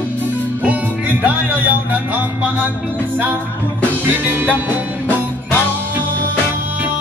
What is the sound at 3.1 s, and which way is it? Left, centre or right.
Music, right.